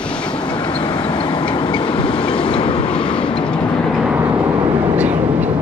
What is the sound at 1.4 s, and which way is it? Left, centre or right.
Train, centre.